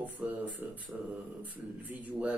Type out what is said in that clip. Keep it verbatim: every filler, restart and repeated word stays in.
في في في, في الفيديوهات.